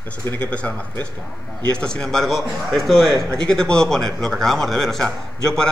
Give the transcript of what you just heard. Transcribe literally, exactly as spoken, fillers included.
Eso tiene que pesar más que esto. Y esto, sin embargo, esto es, aquí qué te puedo poner, lo que acabamos de ver. O sea, yo para